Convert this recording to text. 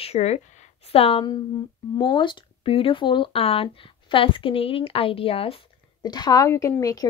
Share some most beautiful and fascinating ideas that how you can make your